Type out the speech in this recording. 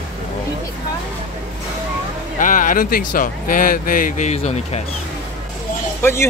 You take card? I don't think so. They use only cash. But you